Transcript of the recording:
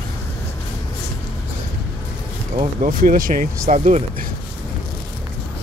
Don't feel ashamed. Stop doing it.